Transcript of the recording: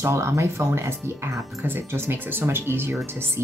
Installed on my phone as the app because it just makes it so much easier to see.